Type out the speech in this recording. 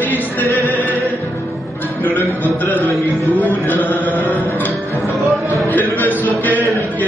Diste, no lo he encontrado en ninguna. El beso que él.